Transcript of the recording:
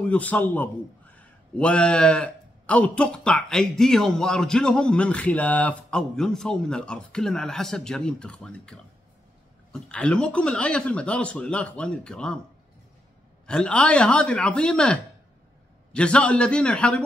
يصلبوا أو تقطع أيديهم وأرجلهم من خلاف أو ينفوا من الأرض، كلنا على حسب جريمة. إخواني الكرام، علموكم الآية في المدارس ولا لا إخواني الكرام؟ هالآية هذه العظيمة، جزاء الذين يحاربون.